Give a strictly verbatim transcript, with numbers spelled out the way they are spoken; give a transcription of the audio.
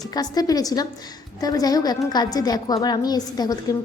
কাচতে পেরেছিলাম। তারপর যাই হোক, এখন কাজে দেখো আবার আমি এসেছি, দেখো।